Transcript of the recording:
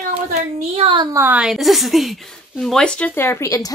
On with our neon line. This is the Moisture Therapy